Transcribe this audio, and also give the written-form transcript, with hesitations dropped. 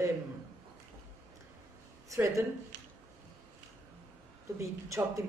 threatened to be chopped in